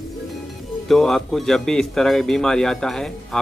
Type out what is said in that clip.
तो आपको जब भी इस तरह की बीमारी आता है, आप।